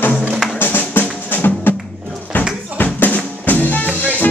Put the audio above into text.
(no speech)